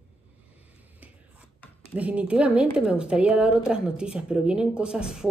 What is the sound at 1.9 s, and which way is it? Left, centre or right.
A woman's voice, centre.